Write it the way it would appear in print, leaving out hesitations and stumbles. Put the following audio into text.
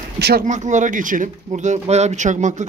Çakmaklılara geçelim. Burada bayağı bir çakmaklık.